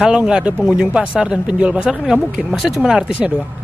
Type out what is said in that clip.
Kalau nggak ada pengunjung pasar dan penjual pasar kan nggak mungkin. Masa cuma artisnya doang.